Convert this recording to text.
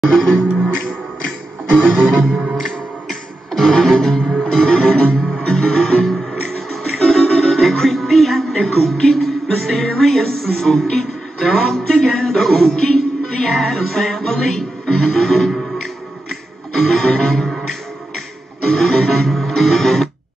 They're creepy and they're kooky, mysterious and spooky. They're all together ooky, the Addams Family.